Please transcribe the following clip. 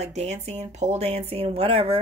Like dancing, pole dancing, whatever.